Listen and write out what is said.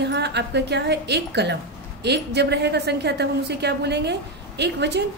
यहाँ आपका क्या है, एक कलम, एक जब रहेगा संख्या तब हम उसे क्या बोलेंगे, एक वचन।